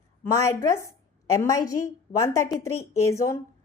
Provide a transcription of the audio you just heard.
మా address MIG 133 A zone.